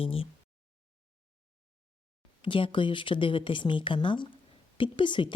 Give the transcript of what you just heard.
Дякую, що дивитесь мій канал. Підписуйтесь.